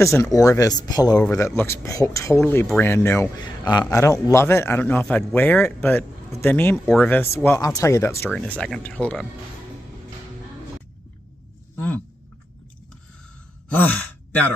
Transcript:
This is an Orvis pullover that looks totally brand new. I don't love it. I don't know if I'd wear it, but the name Orvis, well, I'll tell you that story in a second. Hold on. Better.